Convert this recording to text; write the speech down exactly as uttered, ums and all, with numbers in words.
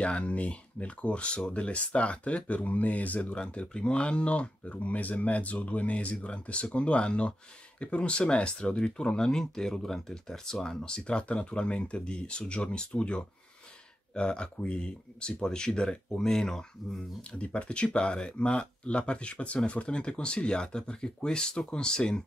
Anni nel corso dell'estate, per un mese durante il primo anno, per un mese e mezzo o due mesi durante il secondo anno e per un semestre o addirittura un anno intero durante il terzo anno. Si tratta naturalmente di soggiorni studio eh, a cui si può decidere o meno mh, di partecipare, ma la partecipazione è fortemente consigliata perché questo consente